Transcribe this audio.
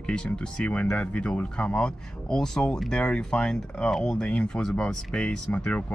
To see when that video will come out. Also there you find all the infos about space, material.